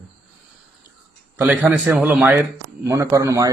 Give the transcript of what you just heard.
তাহলে এখানে সেম হলো মায়ের, মনে করেন মায়ের।